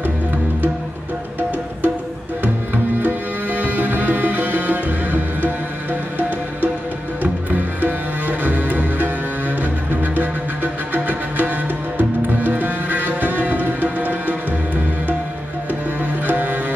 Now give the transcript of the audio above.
(no speech)